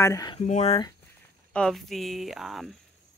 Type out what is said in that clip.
Add more of the